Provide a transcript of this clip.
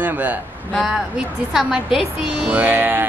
Mbak? Mbak Wiji sama Desi. Wah.